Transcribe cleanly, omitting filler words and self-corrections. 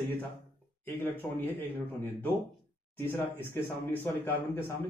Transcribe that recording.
ये था, एक इलेक्ट्रॉन ये, एक इलेक्ट्रॉन ये, दो, तीसरा इसके सामने, इस वाले कार्बन के सामने।